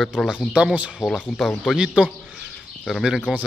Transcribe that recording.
La juntamos, o la junta Don Toñito. Pero miren cómo se